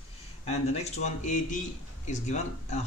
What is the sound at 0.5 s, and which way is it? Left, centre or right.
A man's voice, centre.